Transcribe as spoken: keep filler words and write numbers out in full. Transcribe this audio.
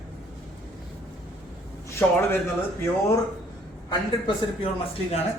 Shawl വരുന്നത് pure hundred percent pure muslin ആണ്.